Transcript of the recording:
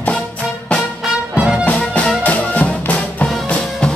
(no speech)